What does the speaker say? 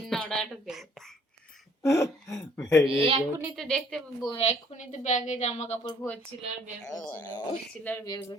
নড়াটকে। Very good. এক্ষুনি তো দেখতে, এক্ষুনি তো ব্যাগে জামা কাপড় ভরছিল আর বের করছিল, ভরছিল আর বের করছিল।